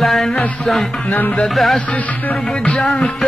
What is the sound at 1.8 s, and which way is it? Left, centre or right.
Music, left.